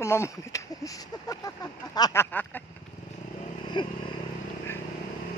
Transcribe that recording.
Ma-monetize.